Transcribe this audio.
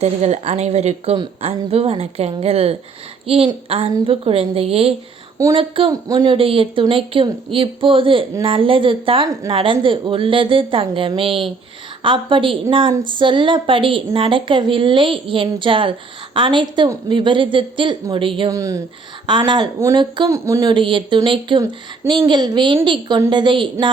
பக்தர்கள் அனைவருக்கும் அன்பு வணக்கங்கள். என் அன்பு குழந்தையே, உனக்கும் உன்னுடைய துணைக்கும் இப்போது நல்லது தான் நடந்து உள்ளது தங்கமே. அப்படி நான் சொல்லபடி நடக்கவில்லை என்றால் அனைத்தும் விபரீதத்தில் முடியும். ஆனால் உனக்கும் உன்னுடைய துணைக்கும் நீங்கள் வேண்டிக் கொண்டதை நான்